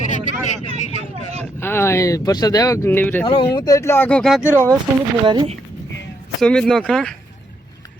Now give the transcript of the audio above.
હા, એ પ્રસાદ આવ્યો કે નિવરે? હાલો, હું તો એટલે આઘો ઘા કર્યો. હવે સુમિતની વારી, સુમિત નો ઘા.